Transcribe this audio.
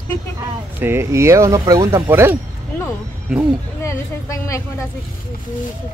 Sí, ¿y ellos no preguntan por él? No. No. Están mejor así. Sí.